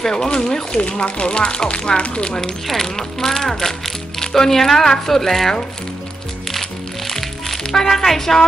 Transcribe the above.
แปลว่ามันไม่คุ้มมาเพราะว่าออกมาคือมันแข็งมากๆอะ ตัวนี้น่ารักสุดแล้ว ก็ถ้าใครชอบ